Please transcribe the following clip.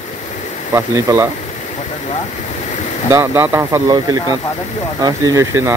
Parte limpa lá. Dá uma tarrafada logo aquele canto. Melhor, né? Antes de mexer na